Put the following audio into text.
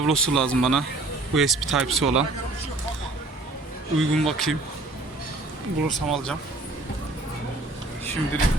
Kablosu lazım bana. USB Type-C olan. Uygun bakayım. Bulursam alacağım. Şimdilik.